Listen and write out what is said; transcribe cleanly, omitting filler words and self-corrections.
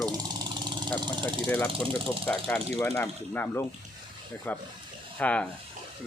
ลง ครับมันก็จะได้รับผลกระทบจากการที่ว่าน้ำขึ้นน้ำลง นะครับ ถ้า